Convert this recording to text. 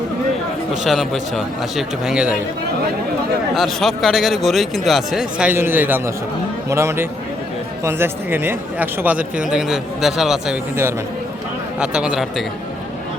95 6, 80 একটু ভেঙে যায়। আর সব ক্যাটাগরি গরুই কিন্তু আছে, সাইজ অনুযায়ী দাম দর্শক। মোটামুটি 50 থেকে নিয়ে 100 বাজেট পর্যন্ত কিন্তু দেশাল বাচ্চা কিনতে পারবেন আফতাবগঞ্জের হাট থেকে।